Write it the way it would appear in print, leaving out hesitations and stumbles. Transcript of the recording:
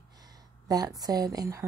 That said, in her